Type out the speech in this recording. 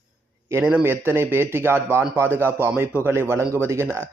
எனினும் எத்தனை பேட்ரியாட் வான் பாதுகாப்பு அமைப்புகளை வழங்குவது என